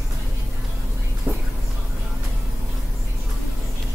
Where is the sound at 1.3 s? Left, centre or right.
Right.